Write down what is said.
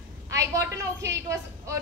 I got to know, okay, it was